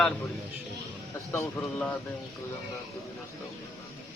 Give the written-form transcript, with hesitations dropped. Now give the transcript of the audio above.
আস্তাগফিরুল্লাহ।